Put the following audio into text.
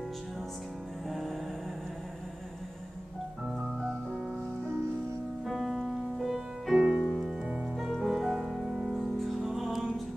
Angel's command. Come to.